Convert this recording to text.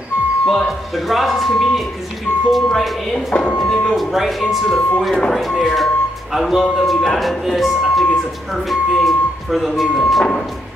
But the garage is convenient because you can pull right in and then go right into the foyer right there. I love that we've added this. I think it's a perfect thing for the Leland.